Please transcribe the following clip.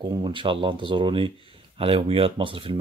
وإن شاء الله انتظروني على يوميات مصر في.